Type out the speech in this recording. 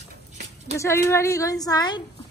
Josie, are you ready to go inside?